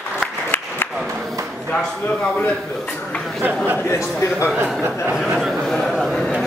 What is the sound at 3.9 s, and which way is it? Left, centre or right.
Speech, left.